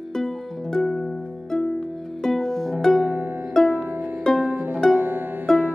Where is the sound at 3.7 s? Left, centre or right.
Right.